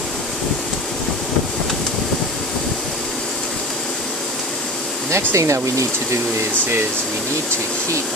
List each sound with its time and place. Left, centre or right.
5.1 s speech: right